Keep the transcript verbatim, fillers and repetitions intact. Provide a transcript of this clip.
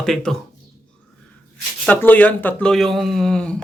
Ito. Tatlo yan, tatlo yung.